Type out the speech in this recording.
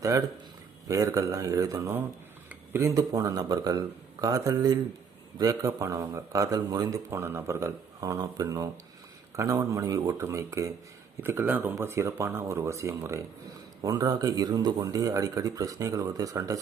Method பெயர்கள்லாம் எழுதணும். பிரிந்து போன நபர்கள், காதலில் பிரேக்கப் ஆனவங்க, காதல் முறிந்து போன நபர்கள், ஆணோ பெண்ணோ, கணவன் மனைவி ஒற்றுமைக்கு இதுக்கெல்லாம் ரொம்ப சிறப்பான ஒரு வசிய முறை. ஒன்றாக இருந்து கொண்டே அடிக்கடி பிரச்சனைகள் வந்து சண்டை.